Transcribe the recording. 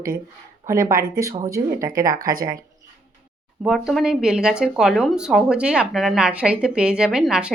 ফলে বাড়িতে সহজেই এটাকে রাখা যায়। বর্তমানে এই বেলগাছের কলম সহজেই আপনারা নার্সারিতে পেয়ে যাবেন। নার্সারি।